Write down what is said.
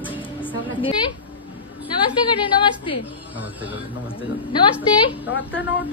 नमस्ते कर, नमस्ते। नमस्ते कर, नमस्ते कर। नमस्ते। नमस्ते, नमस्ते।